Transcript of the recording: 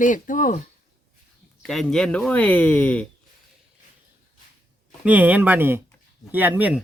เลขโทร ใจเย็นด้วย นี่เห็นบ่นี่พี่แอดมิน